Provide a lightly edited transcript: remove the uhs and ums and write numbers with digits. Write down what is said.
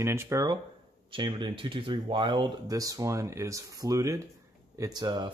Inch barrel, chambered in 223 Wylde. This one is fluted. It's a